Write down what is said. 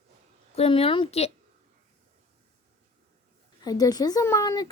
Koyamıyorum ki. Hadi aşı zamanı.